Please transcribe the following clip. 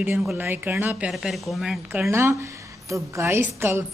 Video को like करना, प्यारे प्यारे कमेंट करना। तो गाइस कल।